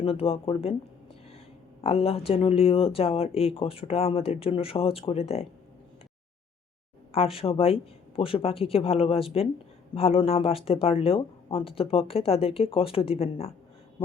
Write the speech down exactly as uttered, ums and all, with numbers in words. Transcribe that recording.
দোয়া করবেন। আল্লাহ যেন লিও যাওয়ার এই কষ্টটা আমাদের জন্য সহজ করে দেয়। আর সবাই পশু পাখিকে ভালোবাসবেন, ভালো না বাসতে পারলেও অন্ততপক্ষে তাদেরকে কষ্ট দিবেন না।